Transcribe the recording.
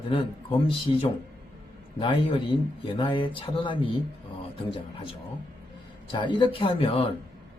검시종, 나이 어린 연하의 차도남이 등장을 하죠. 자, 이렇게 하면